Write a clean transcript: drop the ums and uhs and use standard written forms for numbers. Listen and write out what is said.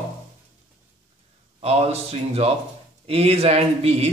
All strings of A's and B's.